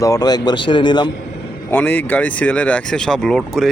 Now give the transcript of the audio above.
দাওয়াটাও একবার সেরে নিলাম। অনেক গাড়ি সিরিয়ালে রাখছে, সব লোড করে।